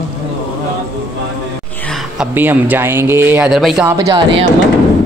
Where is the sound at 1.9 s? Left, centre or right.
Centre.